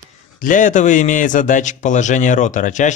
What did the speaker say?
Для этого имеется датчик положения ротора. Чаще